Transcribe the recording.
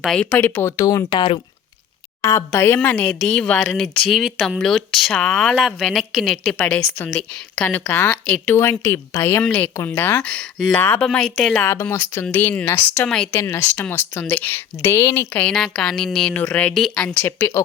భయపడిపోతూ ఉంటారు. ఆ భయం అనేది వారిని జీవితంలో చాలా వెనక్కి నెట్టి పడేస్తుంది. కనుక ఎటువంటి భయం లేకుండా లాభమైతే లాభం వస్తుంది, నష్టమైతే నష్టం వస్తుంది, దేనికైనా కానీ నేను రెడీ అని చెప్పి.